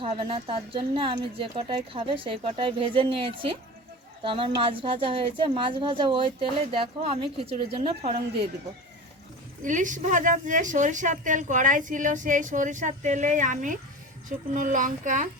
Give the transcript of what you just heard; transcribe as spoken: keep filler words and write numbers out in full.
খাবে না, তার জন্য আমি যে কটাই খাবে সেই কটাই ভেজে নিয়েছি। তো আমার মাছ ভাজা হয়েছে। মাছ ভাজা ওই তেলে দেখো আমি খিচুড়ির জন্য ফড়ং দিয়ে দিব। ইলিশ ভাজা যে সরিষার তেল কড়াই ছিল সেই সরিষার তেলেই আমি শুকনো লঙ্কা।